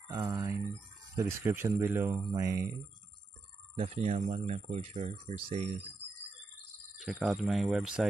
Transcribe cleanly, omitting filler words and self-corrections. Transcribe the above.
In the description below, my Daphnia Magna culture for sale. Check out my website.